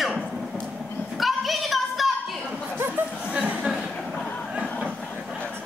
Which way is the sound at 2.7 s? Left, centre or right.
Right.